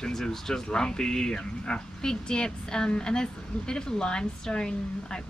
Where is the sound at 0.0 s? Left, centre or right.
Centre.